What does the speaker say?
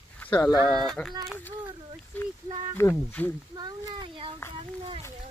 साला। आंलाय बर' सिख्ला मावनायाव दांनायाव।